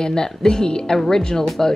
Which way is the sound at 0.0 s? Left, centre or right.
Centre.